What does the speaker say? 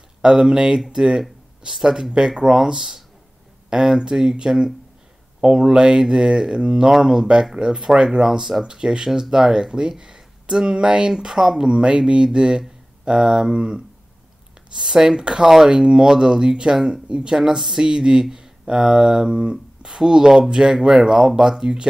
Eliminate the static backgrounds, and you can overlay the normal foregrounds applications directly. The main problem may be the same coloring model. You cannot see the full object very well, but you